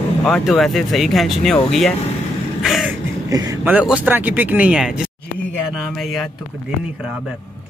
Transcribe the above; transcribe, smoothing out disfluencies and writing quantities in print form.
आज तो वैसे सही खींचने हो गई है, मतलब उस तरह की पिक नहीं है। जी क्या नाम है यार, तो दिन ही ख़राब है।